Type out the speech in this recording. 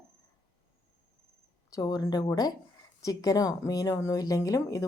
ചോറിന്റെ കൂടെ ചിക്കനോ മീനോ ഒന്നും ഇല്ലെങ്കിലും ഇത്.